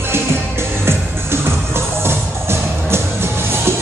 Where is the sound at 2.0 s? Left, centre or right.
Right.